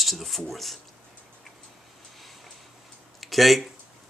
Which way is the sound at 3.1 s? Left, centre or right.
Centre.